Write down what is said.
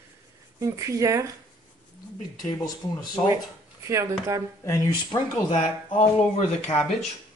Une cuillère. A big tablespoon of salt. Oui, cuillère de table. And you sprinkle that all over the cabbage.